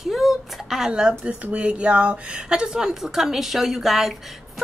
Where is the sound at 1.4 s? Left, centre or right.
Right.